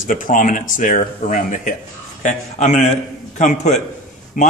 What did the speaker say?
The prominence there around the hip. Okay, I'm going to come put my